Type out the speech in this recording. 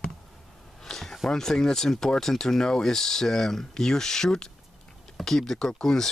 One thing that's important to know is you should keep the cocoons